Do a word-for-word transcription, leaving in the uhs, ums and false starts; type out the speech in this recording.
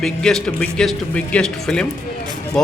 Biggest biggest biggest film.